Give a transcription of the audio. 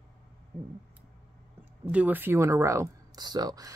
do a few in a row. So.